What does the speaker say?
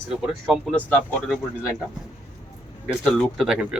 উপরে সম্পূর্ণ স্ল্যাব কটনের উপরে ডিজাইনটা, ড্রেসটার লুকটা দেখেন প্রিয়।